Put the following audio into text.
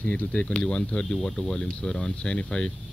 It will take only 1/3 the water volume, so around 75